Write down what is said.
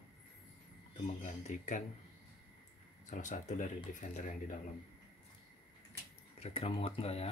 Itu menggantikan salah satu dari defender yang di dalam. Kira-kira muat nggak ya?